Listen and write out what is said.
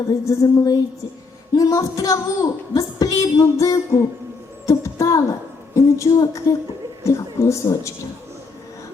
До землиці, немов траву безплідну дику, топтала і не чула крику тих колосочків.